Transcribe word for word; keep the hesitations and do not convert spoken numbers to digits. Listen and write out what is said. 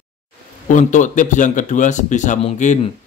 Untuk tips yang kedua, sebisa mungkin.